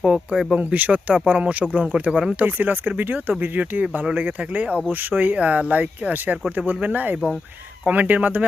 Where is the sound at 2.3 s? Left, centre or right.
Right.